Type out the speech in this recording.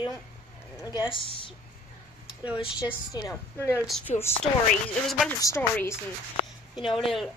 I guess it was just, you know, a little few stories. It was a bunch of stories and, you know, little.